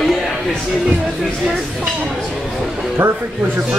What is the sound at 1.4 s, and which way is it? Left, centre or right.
Speech, centre.